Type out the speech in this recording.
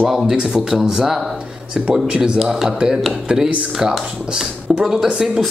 Um dia que você for transar, você pode utilizar até 3 cápsulas. O produto é 100%